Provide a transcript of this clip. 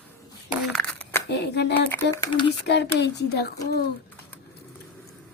এখানে একটা পুলিশ কার পেয়েছি, দেখো।